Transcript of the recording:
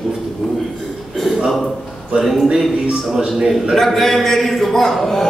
गुफ्तगू अब परिंदे भी समझने लग गए मेरी जुबान।